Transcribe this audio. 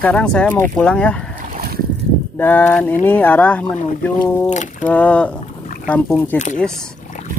Sekarang saya mau pulang ya. Dan ini arah menuju ke Kampung Citiis.